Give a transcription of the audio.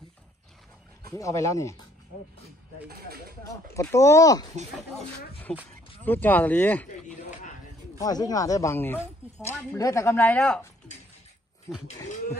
เอาไปแล้วนี่ ประตู สุดยอดเลย โอ้ย สุดยอดได้บังนี่ เหลือแต่กำไรแล้ว